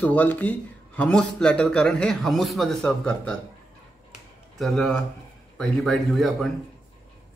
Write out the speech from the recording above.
सुवालकी हमूस platter, कारण हे हमूसमध्ये सर्व करतात. तर पहिली बाईट घेऊया आपण.